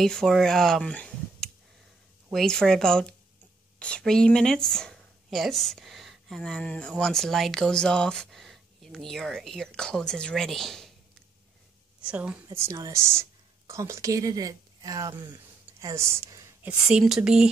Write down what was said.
Wait for about 3 minutes. Yes, and then once the light goes off, your clothes is ready. So it's not as complicated as it seemed to be.